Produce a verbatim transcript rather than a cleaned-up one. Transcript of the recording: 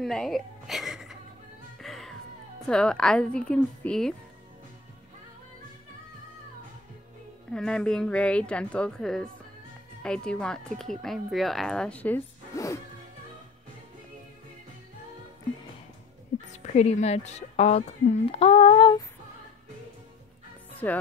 Night. So as you can see, and I'm being very gentle because I do want to keep my real eyelashes. It's pretty much all cleaned off. So.